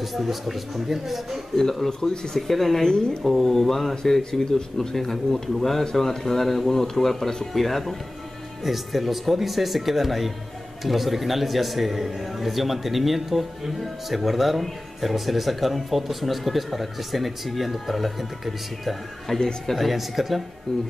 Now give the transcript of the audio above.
Estudios correspondientes. ¿Los códices se quedan ahí o van a ser exhibidos, no sé, en algún otro lugar? ¿Se van a trasladar a algún otro lugar para su cuidado? Los códices se quedan ahí. Los originales ya se les dio mantenimiento, se guardaron, pero se les sacaron fotos, unas copias para que se estén exhibiendo para la gente que visita allá en Zicatlán. Allá en Zicatlán.